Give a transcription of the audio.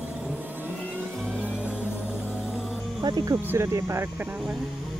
बहुत ही खूबसूरत ये पार्क बना हुआ है।